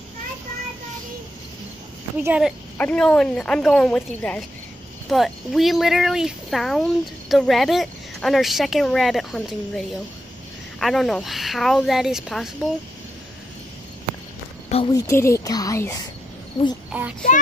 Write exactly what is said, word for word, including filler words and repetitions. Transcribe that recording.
Bye-bye, buddy. We got it. I'm going, I'm going with you guys. But we literally found the rabbit on our second rabbit hunting video. I don't know how that is possible, but we did it, guys. We actually.